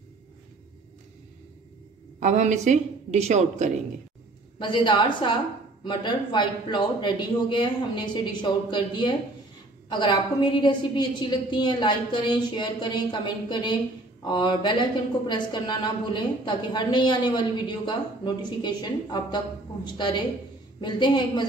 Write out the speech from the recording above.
अब हम इसे डिश आउट करेंगे। मज़ेदार सा मटर वाइट पुलाव रेडी हो गया है। हमने इसे डिश आउट कर दिया है। अगर आपको मेरी रेसिपी अच्छी लगती है, लाइक करें, शेयर करें, कमेंट करें और बेल आइकन को प्रेस करना ना भूलें ताकि हर नई आने वाली वीडियो का नोटिफिकेशन आप तक पहुंचता रहे। मिलते हैं एक।